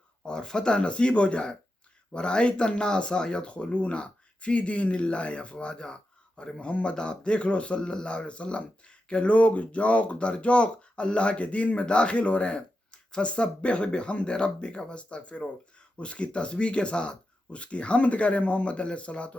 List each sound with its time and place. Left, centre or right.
0.3 s speech: centre